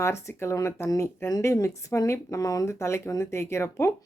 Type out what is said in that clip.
அரிசி கழுவுன தண்ணி ரெண்டையும் மிக்ஸ் பண்ணி நம்ம வந்து தலைக்கு வந்து தேய்க்கிறப்போ.